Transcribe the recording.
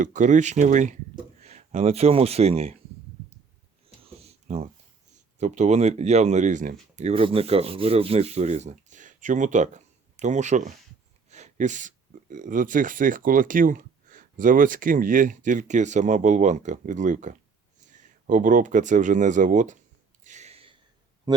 Коричневий, а на цьому синій. От. Тобто вони явно різні. І виробництво різне. Чому так? Тому що із цих кулаків заводським є тільки сама болванка, відливка. Обробка — це вже не завод.